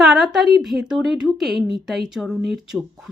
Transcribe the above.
তাড়াতাড়ি ভেতরে ঢুকে নিতাইচরণের চক্ষু।